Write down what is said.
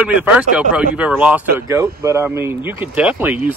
Wouldn't be the first GoPro you've ever lost to a goat, but I mean, you could definitely use